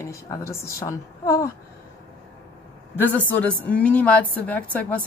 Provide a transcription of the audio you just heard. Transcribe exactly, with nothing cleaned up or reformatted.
Nicht. Also das ist schon, oh. Das ist so das minimalste Werkzeug, was